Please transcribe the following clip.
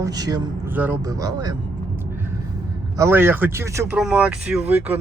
чим заробив. Але я хотів цю промоакцію виконати.